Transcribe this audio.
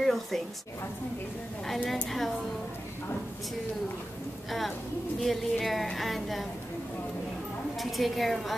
Things. I learned how to be a leader and to take care of